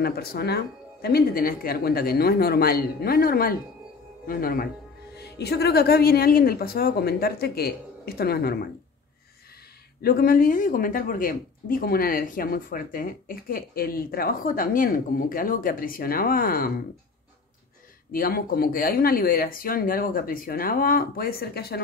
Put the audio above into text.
Una persona, también te tenés que dar cuenta que no es normal, no es normal, no es normal. Y yo creo que acá viene alguien del pasado a comentarte que esto no es normal. Lo que me olvidé de comentar, porque vi como una energía muy fuerte, es que el trabajo también, como que algo que aprisionaba, digamos, como que hay una liberación de algo que aprisionaba, puede ser que haya